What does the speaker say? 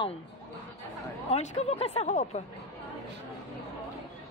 Onde que eu vou com essa roupa?